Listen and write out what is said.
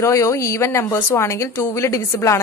സീറോയോ even നമ്പേഴ്സോ ആണെങ്കിൽ ടൂവിൽ divisible ആണ്.